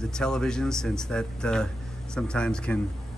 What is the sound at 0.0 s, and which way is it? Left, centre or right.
Speech, centre.